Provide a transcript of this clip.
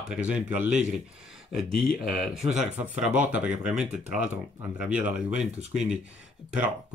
Per esempio Allegri lasciamo stare Frabotta, perché probabilmente tra l'altro andrà via dalla Juventus, quindi però